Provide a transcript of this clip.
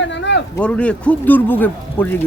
গরু নিয়ে খুব দুর্ভোগে পড়ে।